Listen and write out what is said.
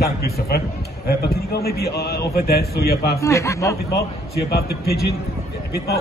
Done, Christopher. But can you go maybe over there so you're above, yeah, a bit more, so you're above the pigeon, a bit more.